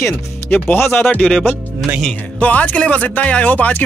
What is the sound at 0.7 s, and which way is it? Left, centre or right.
Speech, left.